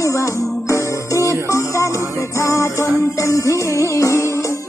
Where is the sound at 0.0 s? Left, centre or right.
Left.